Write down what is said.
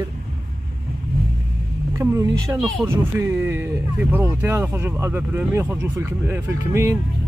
نكملوا نيشان، نخرجوا في بروتان، نخرجوا في البا بريمي، نخرجوا في الكمين.